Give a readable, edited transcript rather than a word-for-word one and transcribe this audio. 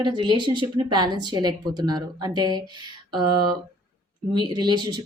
రిలేషన్షిప్ని balance చేయలేకపోతున్నారు. అంటే మీ relationship.